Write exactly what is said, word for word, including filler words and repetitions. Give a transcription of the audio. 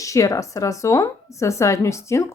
Ще раз разом за задню стінку.